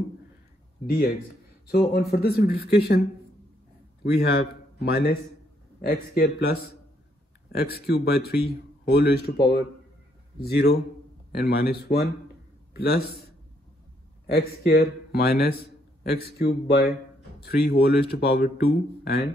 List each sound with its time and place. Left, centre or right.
0.8 s speech: left
4.0 s speech: left
7.5 s a man's voice: left
14.2 s speech: left